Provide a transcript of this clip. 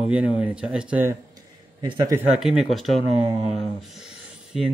Muy bien y muy bien hecha. Esta pieza de aquí me costó unos